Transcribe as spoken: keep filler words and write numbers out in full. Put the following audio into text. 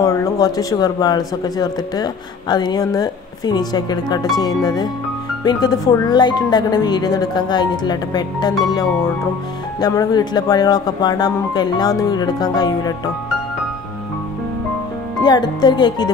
മുകളിലും കുറച്ച് ഷുഗർ ബാൾസൊക്കെ ചേർത്തിട്ട് അതിനെ ഒന്ന് ഫിനിഷാക്കി എടുക്കട്ടെ ചെയ്യുന്നത്. അപ്പോൾ എനിക്കത് ഫുള്ളായിട്ട് ഉണ്ടാക്കുന്ന വീഡിയോ ഒന്നും എടുക്കാൻ കഴിഞ്ഞിട്ടില്ല കേട്ടോ. പെട്ടെന്നില്ല ഓർഡറും നമ്മുടെ വീട്ടിലെ പണികളൊക്കെ പാടാകുമ്പോൾ നമുക്ക് എല്ലാം ഒന്നും വീഡിയോ എടുക്കാൻ കഴിയൂല കേട്ടോ. ഇനി അടുത്തൊരു കേക്ക്.